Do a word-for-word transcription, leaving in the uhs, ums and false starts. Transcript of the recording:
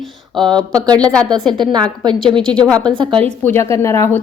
पकडलं जात असेल तर नागपंचमीची जेव्हा आपण सकाळीच पूजा करणार आहोत.